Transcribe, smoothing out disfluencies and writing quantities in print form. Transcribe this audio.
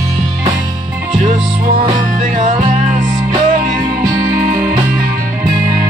Just one thing I'll ask of you.